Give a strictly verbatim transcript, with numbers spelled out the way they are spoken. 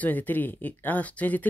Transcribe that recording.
twenty-three. Uh, twenty-three.